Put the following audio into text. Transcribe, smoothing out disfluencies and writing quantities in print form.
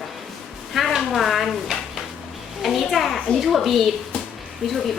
5 รางวัล อันนี้แจกอันนี้ถั่วบีบ มีถั่วบีบ